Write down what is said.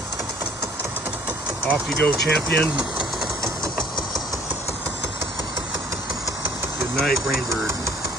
Off you go, champion. Good night, Rainbird.